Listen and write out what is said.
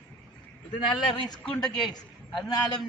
ഇത് നല്ല റിസ്ക് ഉണ്ട് കേസ്. എന്നാലും.